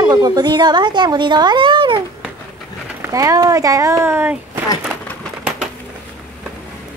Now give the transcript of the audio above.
Của gì rồi, bác hết kem của gì rồi đấy. Trời ơi, trời ơi.